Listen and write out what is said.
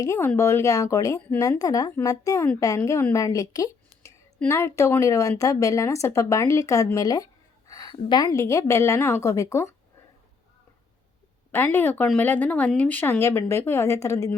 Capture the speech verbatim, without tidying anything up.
ಒಂದು ಬೌಲ್ಗೆ ಹಾಕೊಳ್ಳಿ. ನಂತರ ಮತ್ತೆ ಒಂದು ಪ್ಯಾನ್ಗೆ ಒಂದು ಬಾಣಲಿಕ್ಕಿ ನಾವು ತೊಗೊಂಡಿರುವಂಥ ಬೆಲ್ಲನ ಸ್ವಲ್ಪ ಬಾಣ್ಲಿಕ್ಕಾದಮೇಲೆ ಬಾಣಲಿಗೆ ಬೆಲ್ಲನ ಹಾಕೋಬೇಕು. ಬಾಣಲಿಗೆ ಹಾಕೊಂಡ್ಮೇಲೆ ಅದನ್ನು ಒಂದು ನಿಮಿಷ ಹಂಗೆ ಬಿಡಬೇಕು, ಯಾವುದೇ ಥರದ್ದು ಇದು.